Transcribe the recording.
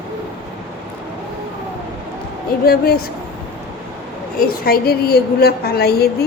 এইভাবে এই সাইডের ইয়েগুলো ফালাইয়ে দিই।